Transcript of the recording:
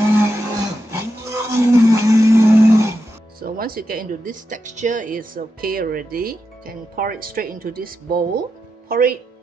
So once you get into this texture, it's okay already. You can pour it straight into this bowl. Pour it.